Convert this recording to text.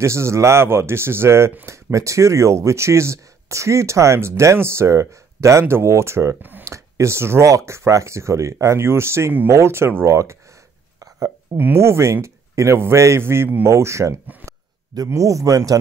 This is lava. This is a material which is 3 times denser than the water. It's rock practically, and you're seeing molten rock moving in a wavy motion. The movement and